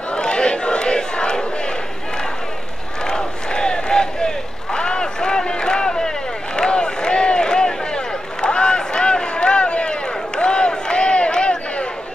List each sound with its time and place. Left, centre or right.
0.1 s crowd: left
3.1 s crowd: left
4.7 s a sound: left